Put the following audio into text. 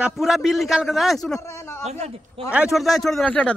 पूरा बिल निकाल कर दे, सुनो। ए, छोड़ दे, छोड़ दे।